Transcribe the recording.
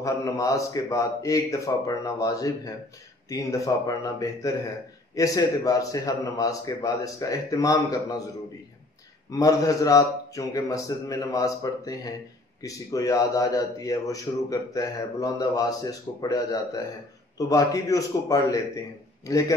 हर नमाज के बाद एक दफ़ा पढ़ना वाजिब है, 3 दफ़ा पढ़ना बेहतर है। इस एतबार से हर नमाज के बाद इसका एहतिमाम करना ज़रूरी है। मर्द हज़रात चूँकि मस्जिद में नमाज पढ़ते हैं, किसी को याद आ जाती है वो शुरू करता है, बुलंद आवाज़ से इसको पढ़ा जाता है तो बाकी भी उसको पढ़ लेते हैं। लेकिन।